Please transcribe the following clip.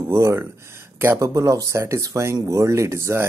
World, capable of satisfying worldly desire.